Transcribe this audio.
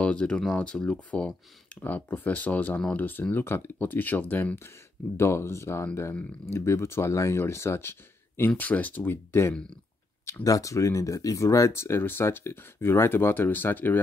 They don't know how to look for professors and all those things. Look at what each of them does, and you'll be able to align your research interest with them. That's really needed. If you write about a research area.